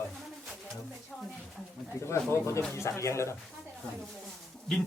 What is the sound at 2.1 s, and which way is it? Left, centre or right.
Speech, left.